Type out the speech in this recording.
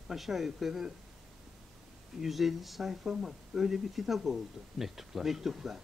Aşağı yukarı 150 sayfa mı? Öyle bir kitap oldu. Mektuplar. Mektuplar.